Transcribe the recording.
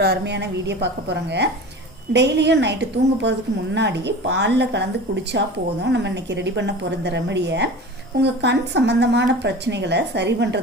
அருமையான வீடியோ பார்க்க போகிறோங்க. டெய்லியும் நைட்டு தூங்க போகிறதுக்கு முன்னாடி பாலில் கலந்து குடித்தா போதும். நம்ம இன்றைக்கி ரெடி பண்ண போகிற இந்த ரெமடியை உங்கள் கண் சம்பந்தமான பிரச்சனைகளை சரி பண்ணுறது.